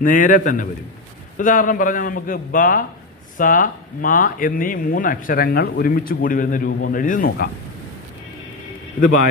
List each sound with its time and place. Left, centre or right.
0.0 s speech: left
9.0 s speech: left